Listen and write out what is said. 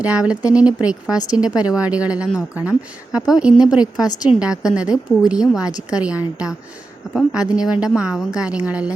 രാവിലെ തന്നെ ഇനി ബ്രേക്ക്ഫാസ്റ്റിന്റെ പരിപാടികളെല്ലാം നോക്കണം. അപ്പം ഇന്ന് ബ്രേക്ക്ഫാസ്റ്റ് ഉണ്ടാക്കുന്നത് പൂരിയും വാജിക്കറിയാണ് കേട്ടോ. അപ്പം അതിന് വേണ്ട മാവും കാര്യങ്ങളെല്ലാം